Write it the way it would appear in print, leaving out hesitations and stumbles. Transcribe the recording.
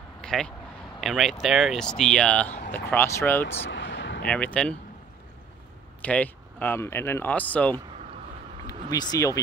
Okay, and right there is the crossroads and everything. Okay, and then also we see over